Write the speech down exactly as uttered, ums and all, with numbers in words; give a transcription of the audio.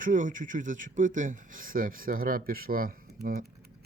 Якщо його чуть-чуть зачепити, все, вся гра пішла на.